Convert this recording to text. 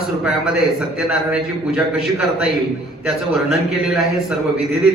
रुपयामध्ये सत्यनारायणाची पूजा कशी करता येईल त्याचं वर्णन केलेलं आहे, सर्व विधी.